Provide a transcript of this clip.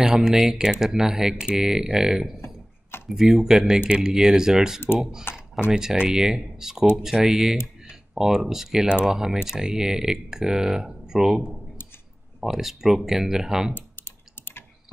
हमने क्या करना है कि व्यू करने के लिए रिज़ल्ट्स को हमें चाहिए स्कोप चाहिए और उसके अलावा हमें चाहिए एक प्रोब, और इस प्रोब के अंदर हम।